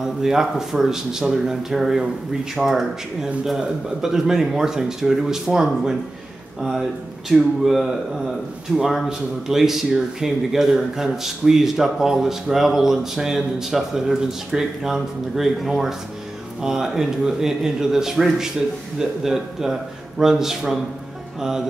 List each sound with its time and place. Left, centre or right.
0.0 s speech: centre